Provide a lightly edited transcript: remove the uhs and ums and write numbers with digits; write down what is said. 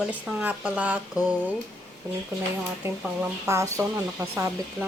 Alis na nga pala ako. Kunin ko na yung ating panglampaso na nakasabit lang.